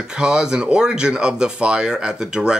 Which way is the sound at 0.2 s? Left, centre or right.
Centre.